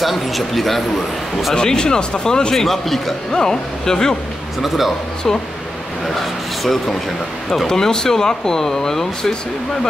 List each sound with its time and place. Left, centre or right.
0.0 s a man's voice: centre
1.5 s speech: centre
2.6 s speech: centre
4.6 s a man's voice: centre
6.6 s speech: centre